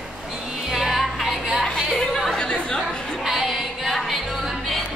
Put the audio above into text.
فيها حاجة حلوة، حاجة حلوة.